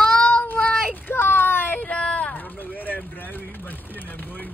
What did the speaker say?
Oh my God! I don't know where I am driving, but still I'm going.